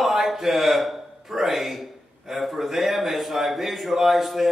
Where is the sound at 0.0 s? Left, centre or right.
Centre.